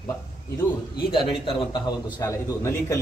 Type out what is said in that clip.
ಇದು ಈಗ ನಡೀತಾ ಇರುವಂತಹ ಒಂದು ಶಾಲೆ, ಇದು ನಲಿಕಲಿ.